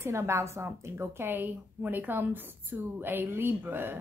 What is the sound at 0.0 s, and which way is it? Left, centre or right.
A woman's voice, right.